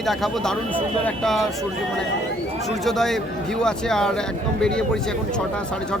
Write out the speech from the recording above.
দেখাবো দারুণ সুন্দর একটা সূর্য, মানে সূর্যোদয় ভিউ আছে। আর একদম বেরিয়ে পড়েছি এখন 6টা 6:30।